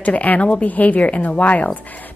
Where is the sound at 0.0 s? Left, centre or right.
Left.